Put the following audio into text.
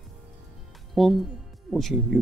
Он очень